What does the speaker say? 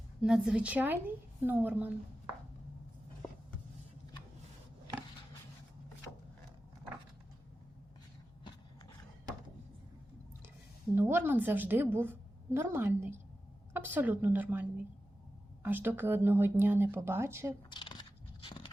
Надзвичайний Норман. Норман завжди був нормальний, абсолютно нормальний, аж доки одного дня не побачив.